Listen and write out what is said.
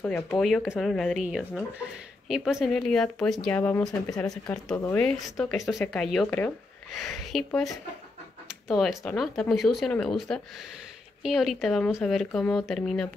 De apoyo, que son los ladrillos, ¿no? Y pues en realidad pues ya vamos a empezar a sacar todo esto, que esto se cayó creo. Y pues todo esto, ¿no? Está muy sucio, no me gusta. Y ahorita vamos a ver cómo termina.